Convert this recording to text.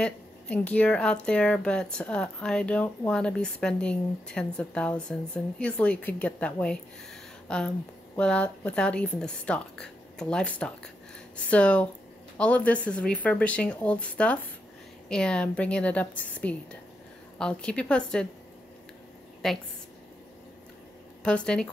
And gear out there, but I don't want to be spending tens of thousands, and easily it could get that way without even the stock, the livestock. So all of this is refurbishing old stuff and bringing it up to speed. I'll keep you posted. Thanks. Post any